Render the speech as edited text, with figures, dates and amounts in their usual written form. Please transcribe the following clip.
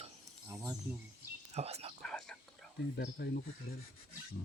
आवाज नको. आवाज नको. ते डरकाळी नको पडेल.